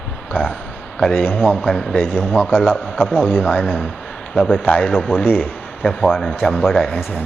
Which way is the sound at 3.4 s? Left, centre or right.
Left.